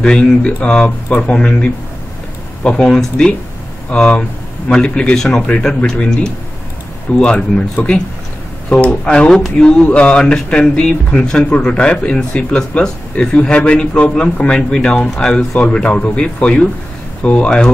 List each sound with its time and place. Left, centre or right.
0.0 s speech: centre